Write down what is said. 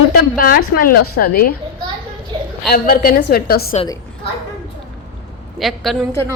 ఎంత bad smell వస్తుంది, ఎవరికైనా స్వెట్ వస్తుంది, ఎక్కడి నుంచో.